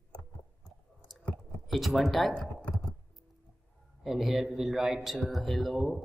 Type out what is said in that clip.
H1 tag, and here we will write hello.